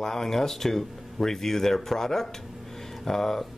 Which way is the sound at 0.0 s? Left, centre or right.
Centre.